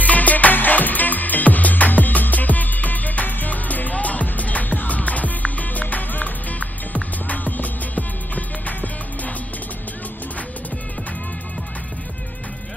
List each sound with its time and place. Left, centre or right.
0.0 s music: left